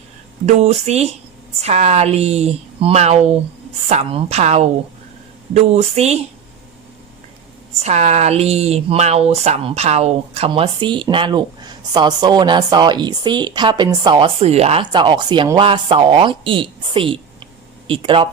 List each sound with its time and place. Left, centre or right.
0.4 s speech: right
7.8 s speech: right